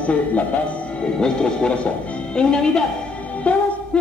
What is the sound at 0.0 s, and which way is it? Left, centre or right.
Speech, left.